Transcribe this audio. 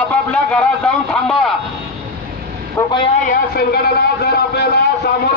आपापल्या घरात जाऊन थांबा. कृपया या संकटाला जर आपल्याला सामोरं.